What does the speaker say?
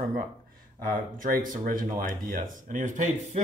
Drake's original ideas. And he was paid